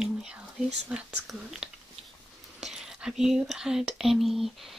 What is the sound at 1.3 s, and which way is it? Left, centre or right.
Whispering, centre.